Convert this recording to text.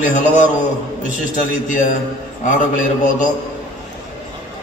ಹಲವಾರು ವಿಶಿಷ್ಟ ರೀತಿಯ ಹಾಡುಗಳಿರ್ಬೋದು.